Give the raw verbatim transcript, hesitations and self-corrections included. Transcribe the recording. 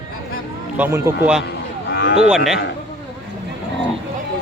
สองหมื่นกว่าๆตัวอ้วนเด้